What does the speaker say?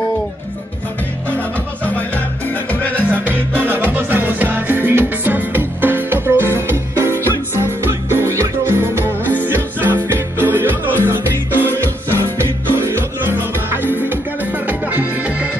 Sapito, la vamos a bailar, la cumbia del sapito la vamos a gozar. Y un sapito, otro sapito, y un sapito y otro no más. Y un sapito y otro sapito, y un sapito y otro no más. Ay, bríncale para arriba, bríncale.